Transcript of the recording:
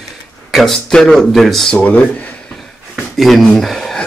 Castello del Sole in